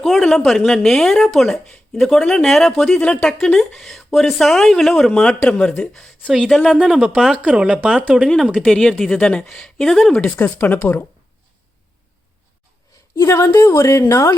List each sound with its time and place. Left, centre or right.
0.0 s speech: centre
6.3 s speech: centre
8.5 s speech: centre
10.3 s speech: left
13.1 s a woman's voice: left